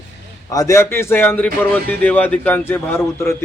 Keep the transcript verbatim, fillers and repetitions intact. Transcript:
अद्यापि सह्याद्री पर्वती देवादिकांचे भार उतरती.